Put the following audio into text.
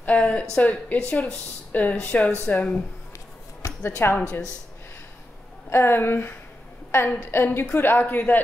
So it sort of shows the challenges. And you could argue that